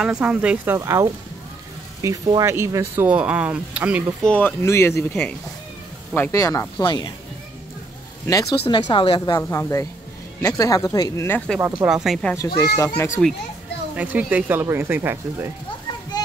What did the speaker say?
Valentine's Day stuff out before I even saw, before New Year's even came. Like, they are not playing. Next, what's the next holiday after Valentine's Day? Next, they have to pay. Next, they about to put out St. Patrick's Day stuff next week. Next week, they celebrating St. Patrick's Day.